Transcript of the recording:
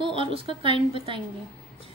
और उसका काइंड बताएंगे।